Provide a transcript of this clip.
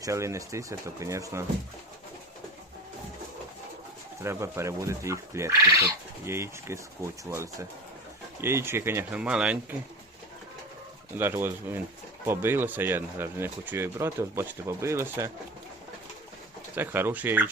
Почали нестися, то, звісно, треба переводити їх в клітки, щоб яєчки скочувалися. Яєчки, звісно, маленькі. Навіть ось він побилося, я навіть не хочу його брати, ось бачите, побилося. Це хороші яєчки.